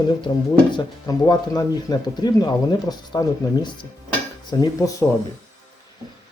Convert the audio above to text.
Вони втрамбуються. Трамбувати нам їх не потрібно, а вони просто стануть на місце самі по собі.